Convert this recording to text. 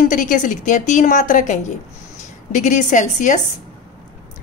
तरीके से लिखते हैं, तीन मात्रक हैं ये, डिग्री सेल्सियस,